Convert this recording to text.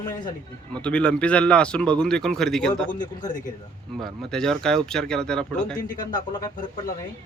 महिने झाली की. मग तुम्ही लंपी झालेला असून बघून देखून खरेदी केला? होय, बघून देखून खरेदी केलेला. बरं, मग त्याच्यावर काय उपचार केला त्याला पुढे काय? दोन तीन ठिकाण दाखवला, काय फरक पडला नाही.